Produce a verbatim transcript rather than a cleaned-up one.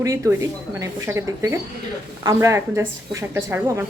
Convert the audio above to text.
তৈরি, মানে পোশাকের দিক থেকে। আমরা এখন জাস্ট পোশাকটা ছাড়বো। আমার।